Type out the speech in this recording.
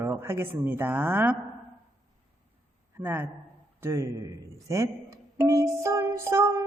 하겠습니다. 하나, 둘, 셋. 미, 솔, 솔.